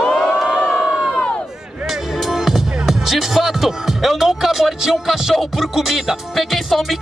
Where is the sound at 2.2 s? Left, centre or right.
Centre.